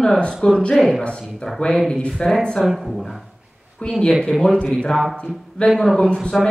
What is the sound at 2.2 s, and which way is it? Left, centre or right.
Speech, left.